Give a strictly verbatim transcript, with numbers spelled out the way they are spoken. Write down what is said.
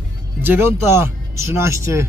Dziewiąta trzynaście.